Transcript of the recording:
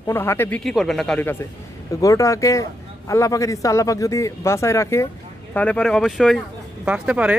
কোনো হাটে বিক্রি করবেন না কারোর কাছে। গরুটাকে আল্লাহ পাকের ইচ্ছা, আল্লাহ পাক যদি বাঁচায় রাখে তাহলে পরে অবশ্যই বাঁচতে পারে।